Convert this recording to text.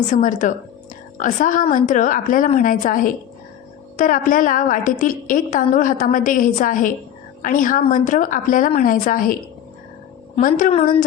समर्थ असा हा मंत्र आपल्याला म्हणायचा आहे. तर आपल्याला वाटेतील एक तांदूळ हातामध्ये घ्यायचा आहे आणि हा मंत्र आपल्याला म्हणायचा आहे. मंत्र म्हणून.